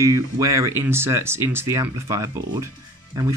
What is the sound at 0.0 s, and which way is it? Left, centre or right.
Speech, centre.